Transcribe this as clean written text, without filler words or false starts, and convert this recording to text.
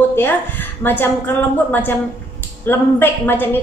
Ya, macam bukan lembut, macam lembek macam.